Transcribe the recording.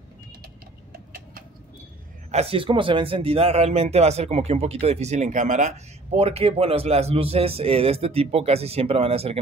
Así es como se ve encendida. Realmente va a ser como que un poquito difícil en cámara porque, bueno, las luces de este tipo casi siempre van a hacer que